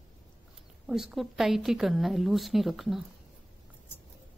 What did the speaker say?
और इसको टाइट ही करना है, लूज नहीं रखना।